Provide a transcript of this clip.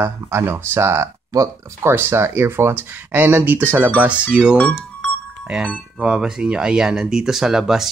ano, sa, well, of course, sa earphones. And nandito sa labas yung, ayan, kung mapapansin nyo, ayan, nandito sa labas.